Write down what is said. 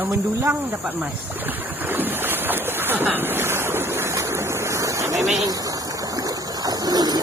Mendulang dapat emas. Main-main.